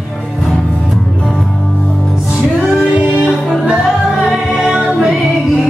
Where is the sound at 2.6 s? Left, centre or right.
Right.